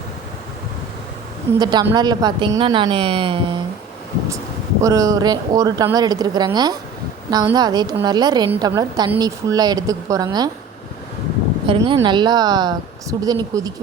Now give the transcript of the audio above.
இந்த டம்ளரில் பார்த்திங்கன்னா நான் ஒரு டம்ளர் எடுத்துருக்குறேங்க. நான் வந்து அதே டம்ளரில் 2 டம்ளர் தண்ணி ஃபுல்லாக எடுத்துக்க போகிறேங்க. பாருங்க, நல்லா சுடு தண்ணி கொதிக்க.